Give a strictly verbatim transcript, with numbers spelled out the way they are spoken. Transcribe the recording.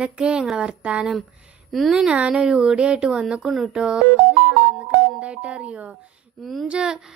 ഇതൊക്കെ ഞങ്ങളെ വർത്താനം. ഇന്ന് ഞാനൊരു വീഡിയോ ആയിട്ട് വന്നിക്കണു കേട്ടോ. ഇന്ന് ഞാൻ വന്നിക്കണ എന്തായിട്ട് അറിയോ? ഇഞ്ച.